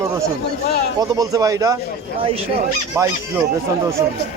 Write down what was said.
রসুন কত বলছে ভাই এটা? 2200 বেসন রসুন।